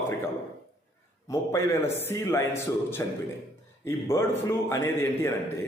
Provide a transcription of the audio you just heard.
ఆఫ్రికాలో 30,000 see Lions చనిపోయినాయి. ఈ bird flu అనేది ఏంటి అని అంటే